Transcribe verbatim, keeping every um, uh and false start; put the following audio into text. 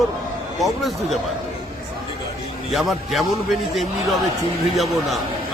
কংগ্রেস দিতে পারবে যে আমার যেমন বেনি তেমনি রবে, চুল ভিজাবো না।